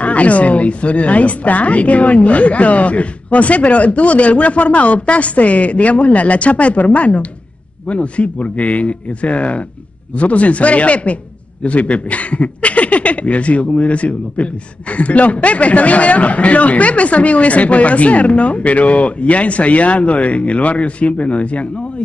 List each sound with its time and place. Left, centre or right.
0.0 s speech: left